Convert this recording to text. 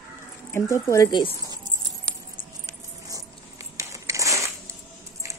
എന്തോ പോലെ ഗൈസ്.